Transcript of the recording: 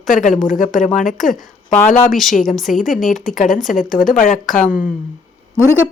பக்தர்கள் முருகப்பெருமானுக்கு பாலாபிஷேகம் செய்து நேர்த்திக்கடன் செலுத்துவது வழக்கம்.